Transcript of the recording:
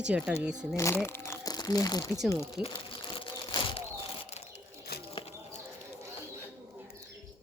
കേട്ടോ കേസ് എന്റെ ഞാൻ പൊട്ടിച്ച് നോക്കി.